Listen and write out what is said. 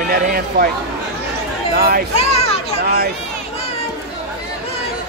That hand fight. Nice. Nice.